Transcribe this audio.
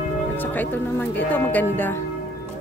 At saka ito naman, ito maganda.